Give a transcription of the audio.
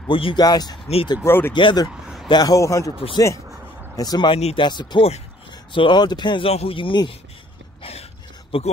Where you guys need to grow together that whole 100%, and somebody need that support. So it all depends on who you meet. But go.